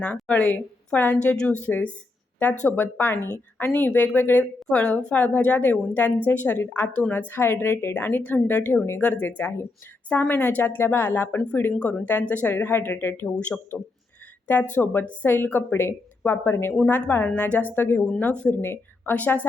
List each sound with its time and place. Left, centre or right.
0.0 s a woman's voice: centre
4.8 s a woman's voice: centre; by 11.3 s left
11.3 s speech: centre
14.4 s a woman's voice: left
16.2 s a woman's voice: left
18.2 s speech: centre
18.5 s speech: left
19.1 s speech: left